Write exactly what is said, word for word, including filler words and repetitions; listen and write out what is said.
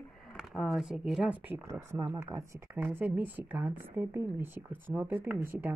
ესე იგი, რას ფიქრობს მამაკაცი თქვენზე, მისი განცდები, მისი გრძნობები, მისი.